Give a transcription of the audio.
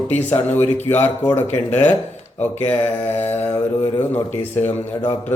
നോട്ടീസാണ്, ഒരു QR കോഡൊക്കെ ഉണ്ട്. Okay, ഒരു നോട്ടീസ്. ഡോക്ടർ.